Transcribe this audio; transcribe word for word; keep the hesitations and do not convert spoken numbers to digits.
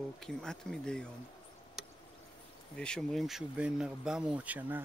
כמעט מדי יום, ויש אומרים שהוא בן ארבע מאות שנה.